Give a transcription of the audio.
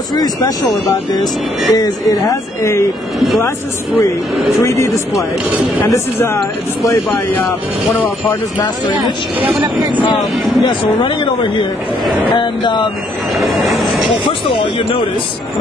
What's really special about this is it has a glasses-free 3D display, and this is a display by one of our partners, Master Image. Yeah, so we're running it over here, and well, first of all, you notice.